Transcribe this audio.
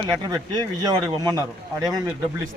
Letter పెట్టి విజయవాడకి పొమ్మన్నారు. ఆడేమో మీరు డబ్బులు ఇస్తే.